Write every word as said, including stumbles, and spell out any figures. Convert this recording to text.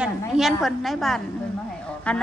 เฮียนเพิ่นในบ้าน เพิ่นมาให้ออก